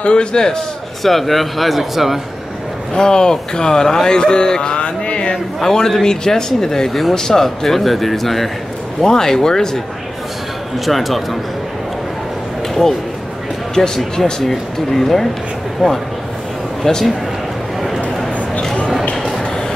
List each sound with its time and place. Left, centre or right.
0.0 s speech: left
1.0 s speech: centre
2.9 s speech: left
5.3 s speech: centre
6.9 s speech: centre
9.0 s speech: centre
10.9 s speech: centre
13.7 s speech: centre
14.4 s speech: centre
15.8 s speech: centre
16.8 s speech: centre